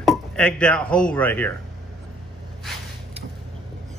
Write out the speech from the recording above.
Egged out hole right here.